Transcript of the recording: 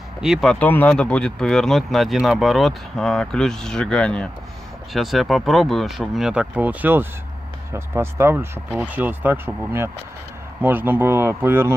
И потом надо будет повернуть на один оборот ключ зажигания. Сейчас я попробую, чтобы у меня так получилось. Сейчас поставлю, чтобы получилось так, чтобы у меня можно было повернуть.